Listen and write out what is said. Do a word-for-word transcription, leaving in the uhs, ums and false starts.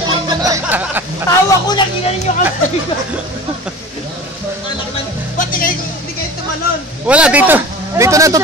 Tawa ko na ginanin nyo kami. Anak ng... Ba't di kayo, di kayo tumalon? Wala, dito. Dito na.